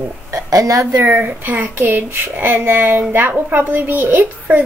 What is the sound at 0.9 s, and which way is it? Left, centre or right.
Speech, right.